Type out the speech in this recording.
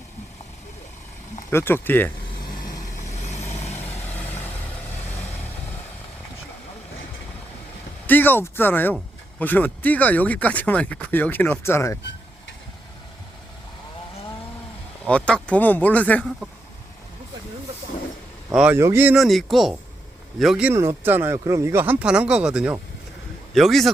요쪽 뒤에. 띠가 없잖아요. 보시면 띠가 여기까지만 있고 여기는 없잖아요. 딱 보면 모르세요? 아, 여기는 있고 여기는 없잖아요. 그럼 이거 한 판 한 거거든요. 여기서.